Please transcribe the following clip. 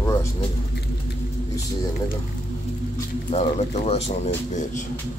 Rust, nigga. You see it, nigga. Not a lick of rust on this bitch.